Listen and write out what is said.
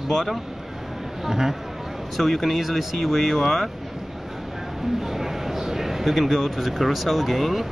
Bottom, so you can easily see where you are. You can go to the carousel again.